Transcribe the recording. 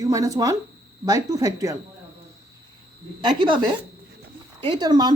U minus one by two factorial. একইভাবে এইটার মান।